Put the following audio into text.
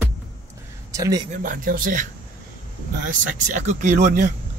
Chân nỉ nguyên bản theo xe. Đấy, sạch sẽ cực kỳ luôn nhá.